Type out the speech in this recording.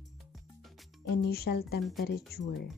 Initial temperature.